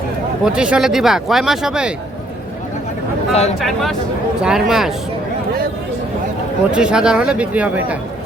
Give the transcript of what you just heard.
25 হলে দিবা। কয় মাস হবে? 4 মাস। 4 মাস। 25,000 হলে বিক্রি হবে এটা।